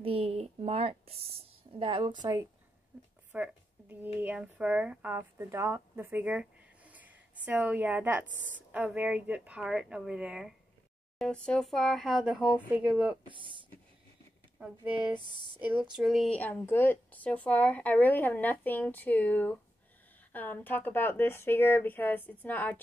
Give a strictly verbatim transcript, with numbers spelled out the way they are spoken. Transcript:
The marks that looks like fur, the um, fur of the dog, the figure. So yeah, that's a very good part over there. So, so far how the whole figure looks like this. It looks really um good so far. I really have nothing to um, talk about this figure because it's not